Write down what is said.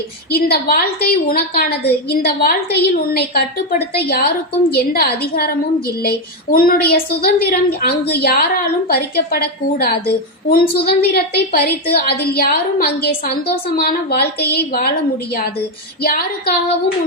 இந்த வாழ்க்கை உனக்கானது. இந்த வாழ்க்கையில் உன்னை கட்டுப்படுத்த யாருக்கும் எந்த அதிகாரமும் இல்லை. உன்னுடைய சுதந்திரம் அங்கு யாராலும் பறிக்கப்படக்கூடாது. உன் சுதந்திரத்தை பறித்து அதில் யாரும் அங்கே சந்தோஷமான வாழ்க்கையை வாழ முடியாது. யாருக்காகவும்.